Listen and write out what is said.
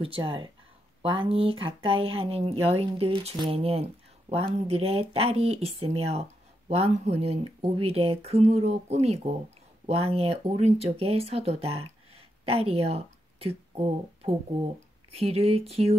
9절 왕이 가까이 하는 여인들 중에는 왕들의 딸이 있으며 왕후는 오빌의 금으로 꾸미고 왕의 오른쪽에 서도다. 딸이여, 듣고 보고 귀를 기울이라.